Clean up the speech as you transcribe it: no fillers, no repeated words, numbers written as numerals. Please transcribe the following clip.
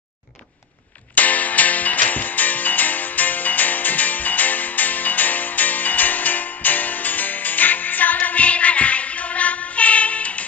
나처럼 해봐라 요렇게.